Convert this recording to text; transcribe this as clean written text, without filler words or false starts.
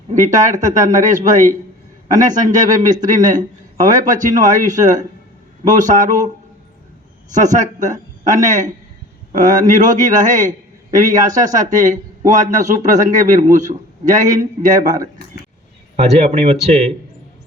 Retired થતા નરેશભાઈ અને સંજયભાઈ મિસ્ત્રીને હવે પછીનું આયુષ્ય બહુ સારું, સશક્ત અને નિરોગી રહે એવી આશા સાથે હું આજના સુપ્રસંગે વિરમું છું. જય હિન્દ, જય ભારત. આજે આપણી વચ્ચે.